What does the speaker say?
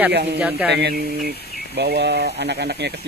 Harus Yang dijaga. Pengen bawa anak-anaknya ke